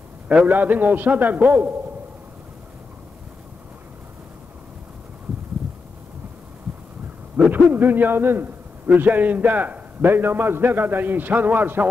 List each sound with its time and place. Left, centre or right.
0.3 s a man's voice: right
7.3 s a man's voice: centre